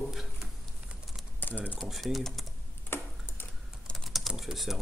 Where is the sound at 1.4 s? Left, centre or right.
Left.